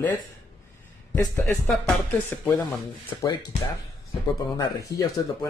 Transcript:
LED. Esta parte se puede quitar, se puede poner una rejilla, ustedes lo pueden